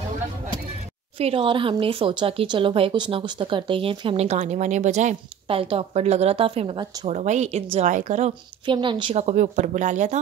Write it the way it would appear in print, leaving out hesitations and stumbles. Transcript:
फिर और हमने सोचा कि चलो भाई कुछ ना कुछ तो करते ही हैं। फिर हमने गाने वाने बजाए, पहले तो ऑकवर्ड लग रहा था, फिर हमने कहा छोड़ो भाई इंजॉय करो। फिर हमने अंशिका को भी ऊपर बुला लिया था।